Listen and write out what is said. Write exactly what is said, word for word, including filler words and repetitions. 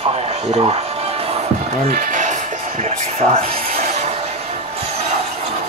Peter. And fuck.